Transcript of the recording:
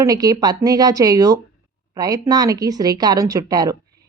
పత్నిగా చేయు ప్రయత్నానికి శ్రీకారం చుట్టారు.